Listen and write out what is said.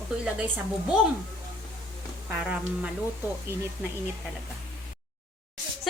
Ito ilagay sa bubong para maluto, init na init talaga. So,